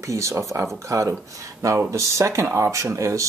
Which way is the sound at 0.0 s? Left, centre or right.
Right.